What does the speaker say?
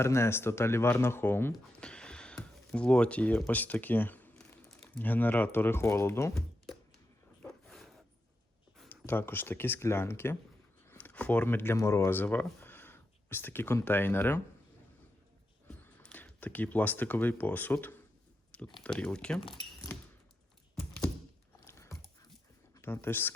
Ернесто та Ліварно Хоум. В лоті є ось такі генератори холоду. Також такі склянки, форми для морозива, ось такі контейнери, такий пластиковий посуд, тут тарілки. Та теж.